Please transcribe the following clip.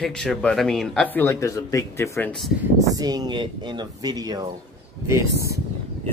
Picture, but I mean, I feel like there's a big difference seeing it in a video. This is